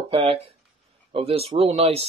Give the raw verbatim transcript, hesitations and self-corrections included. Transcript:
Pack of this real nice.